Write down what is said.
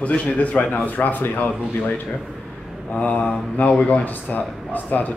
Position it is right now is roughly how it will be later. Now we're going to start the